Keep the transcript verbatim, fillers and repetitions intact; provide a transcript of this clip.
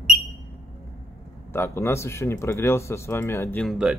Так, у нас еще не прогрелся с вами один датчик.